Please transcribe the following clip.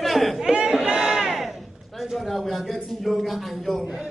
Amen. Thank God that we are getting younger and younger.